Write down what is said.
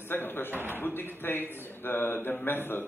Second question, who dictates the method?